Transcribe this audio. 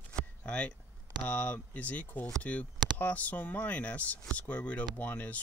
All right, is equal to plus or minus square root of 1 is